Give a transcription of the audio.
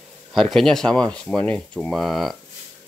Harganya sama semua nih, cuma.